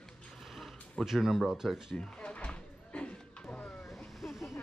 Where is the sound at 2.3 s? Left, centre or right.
Left.